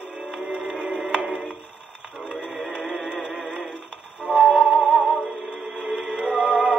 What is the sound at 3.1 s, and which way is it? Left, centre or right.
Music, right.